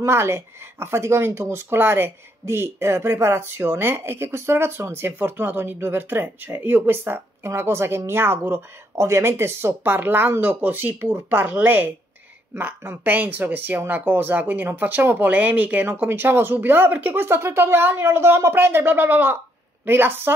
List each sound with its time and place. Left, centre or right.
0.0 s speech: right